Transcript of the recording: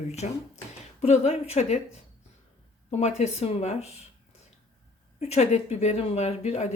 Koyacağım. Burada 3 adet domatesim var. 3 adet biberim var. 1 adet